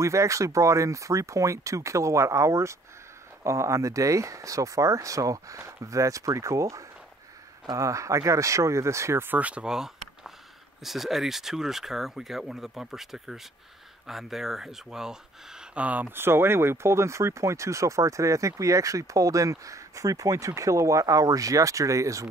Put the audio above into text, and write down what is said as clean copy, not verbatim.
We've actually brought in 3.2 kilowatt hours on the day so far, so that's pretty cool. I got to show you this here first of all. This is Eddie's Tudor's car. We got one of the bumper stickers on there as well. So anyway, we pulled in 3.2 so far today. I think we actually pulled in 3.2 kilowatt hours yesterday as